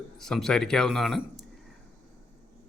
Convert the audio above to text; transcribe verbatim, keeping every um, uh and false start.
സംസാരിക്കാവുന്നതാണ്.